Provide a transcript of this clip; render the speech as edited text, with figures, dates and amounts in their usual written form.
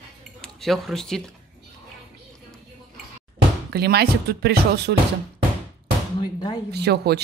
Все хрустит. Климасик тут пришел с улицы. Ну и дай ему. Все хочет.